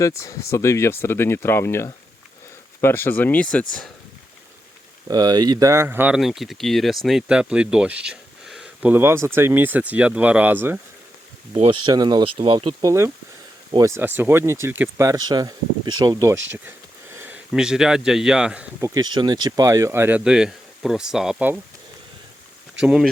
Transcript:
Садив я в середині травня. Вперше за місяць йде гарненький такий рясний теплий дощ. Поливав за цей місяць я два рази, бо ще не налаштував тут полив. Ось, а сьогодні тільки вперше пішов дощик. Міжряддя я поки що не чіпаю, а ряди просапав. Чому